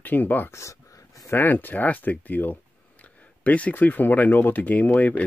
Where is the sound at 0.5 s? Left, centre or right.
Left.